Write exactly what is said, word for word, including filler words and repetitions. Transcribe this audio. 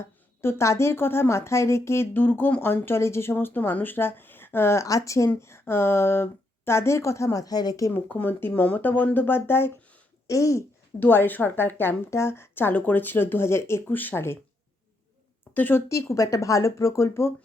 তো তাদের কথা মাথায় রেখে দুর্গম অঞ্চলে যে সমস্ত মানুষরা আছেন তাদের কথা মাথায় রেখে মুখ্যমন্ত্রী মমতা বন্দ্যোপাধ্যায় এই দুয়ারে সরকার ক্যাম্পটা চালু করেছিল দু হাজার একুশ সালে। তো সত্যিই খুব একটা ভালো প্রকল্প।